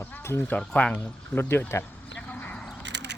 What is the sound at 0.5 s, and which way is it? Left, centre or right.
Speech, centre.